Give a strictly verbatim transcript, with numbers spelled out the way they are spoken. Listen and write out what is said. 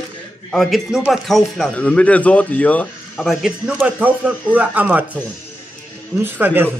Aber gibt's nur bei Kaufland. Also mit der Sorte hier. Aber gibt's nur bei Kaufland oder Amazon. Nicht vergessen.